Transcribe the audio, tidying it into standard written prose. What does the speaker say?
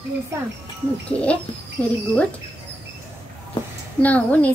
Nisa. Okay, very good. Now.